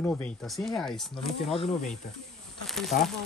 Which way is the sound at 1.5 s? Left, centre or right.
Left.